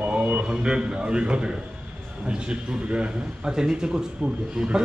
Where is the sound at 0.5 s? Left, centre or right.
Right.